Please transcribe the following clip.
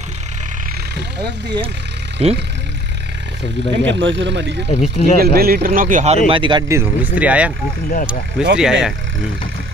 Diesel 2 litre નાખ્યું, હારું માંથી કાઢી દીધું. મિસ્ત્રી આયા, મિસ્ત્રી આયા.